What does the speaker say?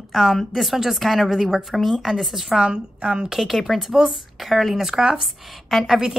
This one just kind of really worked for me. And this is from KK Printables, Karolina's Crafts, and everything.